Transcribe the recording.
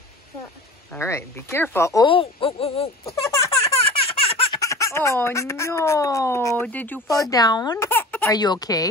Yeah. All right, be careful. Oh, oh, oh, oh. Oh, no. Did you fall down? Are you okay?